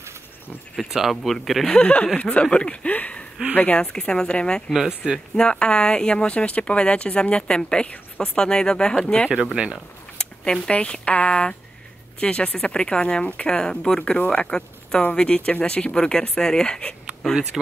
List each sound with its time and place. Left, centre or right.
0.8 s speech: centre
1.2 s speech: centre
1.7 s speech: left
4.7 s speech: centre
5.3 s speech: centre
9.6 s speech: right
10.1 s speech: centre